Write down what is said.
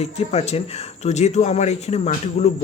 দেখতে পাচ্ছেন। তো যেহেতু আমার এখানে মাটিগুলো।